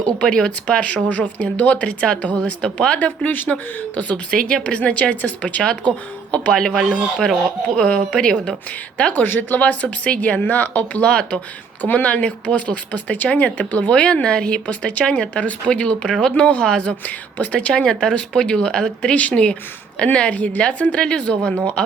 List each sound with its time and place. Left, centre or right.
0.0 s speech: centre
3.2 s speech: left
4.3 s speech: centre
7.9 s speech: centre
9.2 s speech: left
9.6 s speech: left
11.8 s speech: left
17.1 s speech: left